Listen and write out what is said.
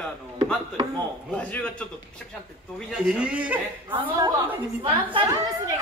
マットにも果汁がちょっとピシャピシャって飛び出しちゃうんですね。わんぱく娘。